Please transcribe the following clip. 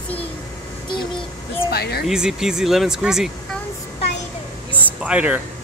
The spider? Easy peasy lemon squeezy. Spider. Spider.